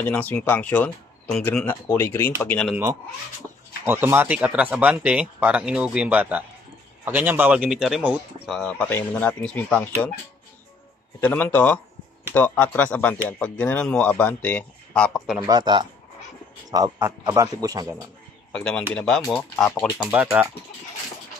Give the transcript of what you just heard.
Ng swing function, itong green, kulay green, pag ginanon mo, automatic atras abante, parang inuugo yung bata. Pag ganyan, bawal gamitin ang remote. So, patayin muna natin yung swing function. Ito naman to, ito atras abante yan. Pag ginanon mo, abante, apak to ng bata. So, at abante po siyang ganon. Pag naman binaba mo, apak ulit ng bata.